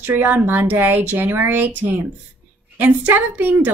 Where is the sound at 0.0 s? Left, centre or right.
Right.